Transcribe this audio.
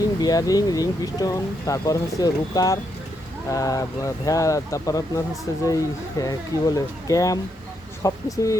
Bearing, ring piston, তারপর হচ্ছে রুকার, তারপর আপনার হচ্ছে যে কি বলে ক্যাম, সব কিছুই।